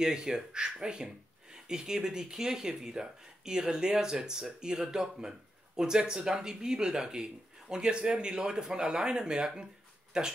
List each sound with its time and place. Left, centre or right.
0.0 s speech: centre